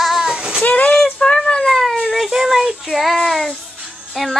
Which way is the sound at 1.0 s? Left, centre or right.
Centre.